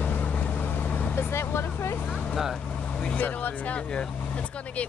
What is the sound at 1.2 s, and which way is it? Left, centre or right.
Vehicle, left.